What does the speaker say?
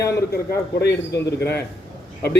இருக்கிறதுக்காக குடை எடுத்துட்டு வந்திருக்கிறேன். அப்படி.